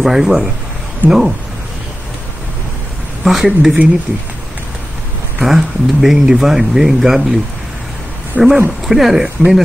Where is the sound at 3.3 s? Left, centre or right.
Centre.